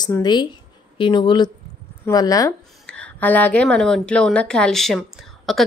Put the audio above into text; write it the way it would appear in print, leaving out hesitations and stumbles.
ఈ నువ్వులు వల్ల. అలాగే మన ఒంట్లో ఉన్న కాల్షియం ఒక.